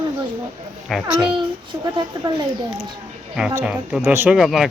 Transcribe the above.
আমি বসবো। আচ্ছা। আমি সুখে থাকতে পারলে এটাই বসবো। আচ্ছা, তো দর্শক আপনারা।